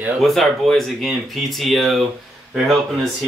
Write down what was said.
With our boys again, PTO. They're helping us here.